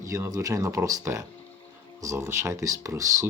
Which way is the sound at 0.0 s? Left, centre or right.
Right.